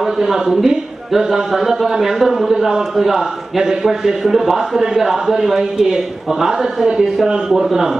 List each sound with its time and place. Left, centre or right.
0.0 s a man's voice: centre
5.6 s a man's voice: centre